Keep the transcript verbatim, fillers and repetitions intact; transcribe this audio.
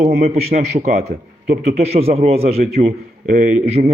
Ми почнемо шукати. Тобто, то, що загроза життю, е, журналістів.